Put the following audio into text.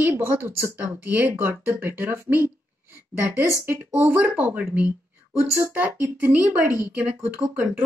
बहुत उत्सुकता होती है, got the better of me, that is it overpowered me. उत्सुकता इतनी बढ़ी कि मैं खुद को कंट्रोल।